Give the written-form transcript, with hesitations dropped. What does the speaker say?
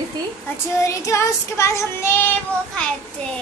थी। अच्छी हो रही थी और उसके बाद हमने वो खाए थे।